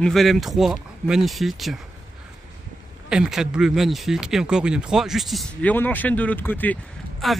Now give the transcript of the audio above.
Nouvelle M3, magnifique. M4 bleu, magnifique. Et encore une M3 juste ici. Et on enchaîne de l'autre côté avec